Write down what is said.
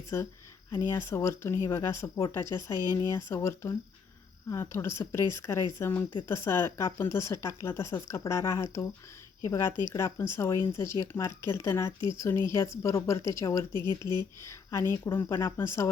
आणि असं वरतून हे बघा, असं बोटाच्या साह्याने असं वरतून थोडंसं प्रेस करायचं. मग ते तसं आपण जसं टाकला तसाच कपडा राहतो. हे बघा, आता इकडं आपण 1.25 इंचाची एक मार्क केलं ना, ती चुनी ह्याच बरोबर त्याच्यावरती घेतली आणि इकडून पण आपण सव्वा.